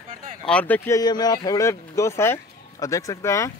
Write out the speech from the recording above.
और देखिए ये मेरा फेवरेट दोस्त है और देख सकते हैं।